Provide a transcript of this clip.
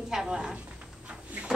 Cadillac.